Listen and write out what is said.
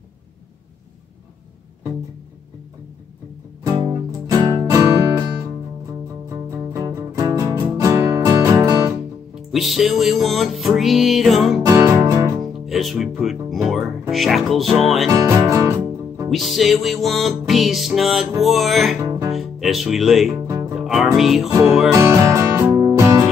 We say we want freedom as we put more shackles on. We say we want peace, not war, as we lay the army whore.